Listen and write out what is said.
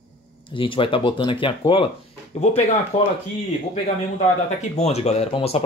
A gente vai estar botando aqui a cola. Eu vou pegar a cola aqui, vou pegar mesmo da Tekbond, galera, para mostrar.